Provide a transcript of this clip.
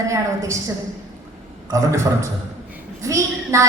തന്നെയാണോ ഉദ്ദേശിച്ചത്? Colour difference. V.